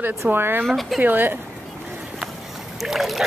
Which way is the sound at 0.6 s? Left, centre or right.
Centre.